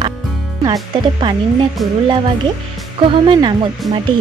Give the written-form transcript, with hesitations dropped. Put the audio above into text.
අත්තට පනින්න කුරුල්ලා වගේ. කොහොම නමුත් මට.